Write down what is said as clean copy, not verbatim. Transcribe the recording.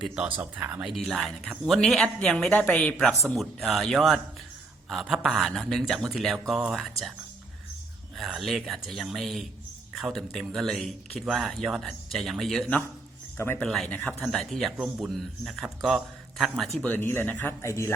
ติดต่อสอบถาม ID Line นะครับงวดนี้แอดยังไม่ได้ไปปรับสมุดยอด ผ้าป่าเนาะเนื่องจากงวดที่แล้วก็อาจจะ เลขอาจจะยังไม่เข้าเต็มๆก็เลยคิดว่ายอดอาจจะยังไม่เยอะเนาะก็ไม่เป็นไรนะครับ ท่านใดที่อยากร่วมบุญนะครับ ก็ทักมาที่เบอร์นี้เลยนะครับ ID.